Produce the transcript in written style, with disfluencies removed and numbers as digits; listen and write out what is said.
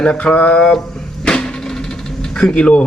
นะครับ ครึ่งกิโล